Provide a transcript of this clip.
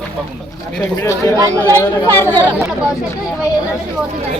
భవిష్యత్తు 20 ఏళ్ళ నుంచి పోతుంది.